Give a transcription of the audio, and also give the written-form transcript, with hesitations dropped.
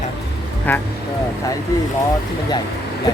ฮะ ก็ใช้ที่ล้อที่มันใหญ่ใหญ่